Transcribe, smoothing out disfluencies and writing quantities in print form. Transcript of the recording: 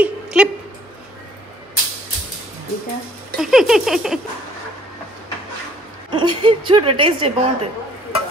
Clip. ఇంకా చూడు, taste బాగుంటుంది.